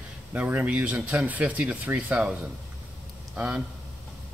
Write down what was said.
Now we're going to be using 1050 to 3000. On.